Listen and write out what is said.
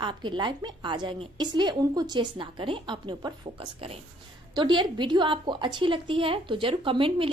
आपके लाइफ में आ जाएंगे, इसलिए उनको चेस ना करें, अपने ऊपर फोकस करें। तो डियर, वीडियो आपको अच्छी लगती है तो जरूर कमेंट में।